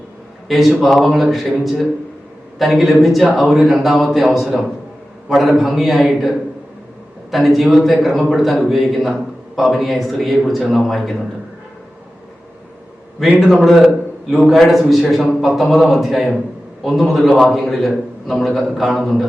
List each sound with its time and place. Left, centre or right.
0.4 s speech: centre
13.4 s a man's voice: centre